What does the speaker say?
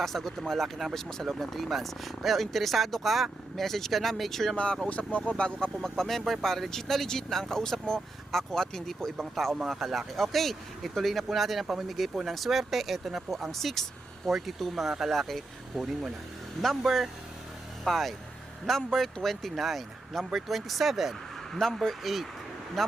Sasagot ng mga lucky numbers mo sa loob ng 3 months. Kaya interesado ka, message ka na, make sure na makakausap mo ako bago ka po magpa-member para legit na legit na ang kausap mo, ako at hindi po ibang tao, mga kalaki. Okay, ituloy na po natin ang pamimigay po ng swerte. Ito na po ang 642, mga kalaki. Kunin mo na. Number 5, number 29, number 27, number 8,